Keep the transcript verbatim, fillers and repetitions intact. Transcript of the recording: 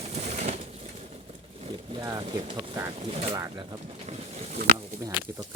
เก็บหญ้าเก็บผักกาดที่ตลาดแล้วครับ เย็นมาผมก็ไปหาเก็บผักกาด